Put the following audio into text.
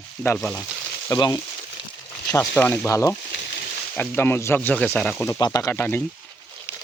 ডালপালা এবং স্বাস্থ্য অনেক ভালো, একদম ঝকঝকে চারা, কোনো পাতা কাটা নেই।